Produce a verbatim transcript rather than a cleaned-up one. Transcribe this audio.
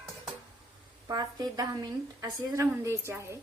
पाच ते दहा मिनिट असेच राहून द्यायचे आहे.